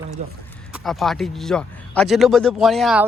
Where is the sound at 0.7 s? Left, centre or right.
Centre.